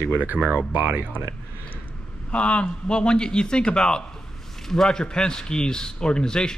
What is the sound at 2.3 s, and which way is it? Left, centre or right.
A man's voice, left.